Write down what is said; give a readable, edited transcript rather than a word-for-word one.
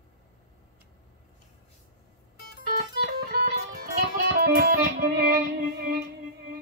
(no speech)